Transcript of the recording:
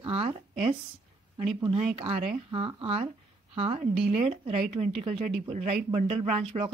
R S आणि पुन्हा एक आर आहे. हा आर हा delayed right वेंट्रिकलच्या right bundle branch block.